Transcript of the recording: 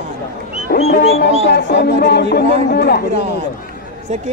फिर एक बार सामना करेंगे इमरान। सेकेंड।